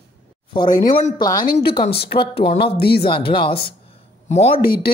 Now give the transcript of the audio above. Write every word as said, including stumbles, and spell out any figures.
For anyone planning to construct one of these antennas, more detailed